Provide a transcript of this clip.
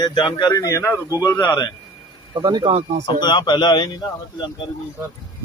जानकारी नहीं है ना, गूगल से आ रहे हैं। पता नहीं कहाँ कहाँ से। हम तो यहाँ पहले आए नहीं ना, हमें तो जानकारी नहीं।